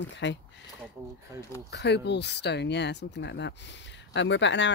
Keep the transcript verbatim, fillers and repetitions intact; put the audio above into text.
Okay. Cobble, cobblestone. Cobblestone, yeah, something like that. Um, we're about an hour.